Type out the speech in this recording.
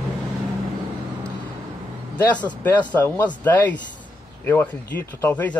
Dessas peças, umas 10, eu acredito, talvez.